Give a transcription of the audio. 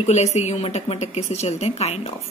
बिल्कुल ऐसे यूं मटक मटक के से चलते हैं, काइंड ऑफ।